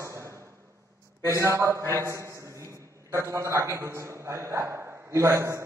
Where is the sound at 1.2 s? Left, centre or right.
Right.